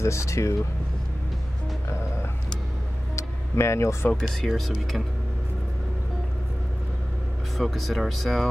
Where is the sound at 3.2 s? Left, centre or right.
Left.